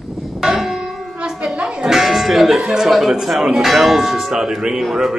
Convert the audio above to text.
Just in the top of the tower and the bells just started ringing wherever.